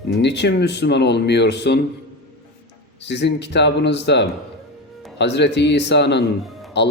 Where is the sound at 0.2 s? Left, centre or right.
Left.